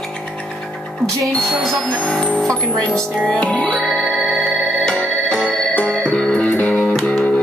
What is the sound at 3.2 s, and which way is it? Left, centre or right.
Music, left.